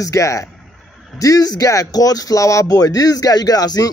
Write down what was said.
This guy called Flower Boy. This guy you guys have seen.